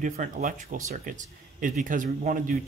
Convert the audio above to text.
Different electrical circuits is because we want to do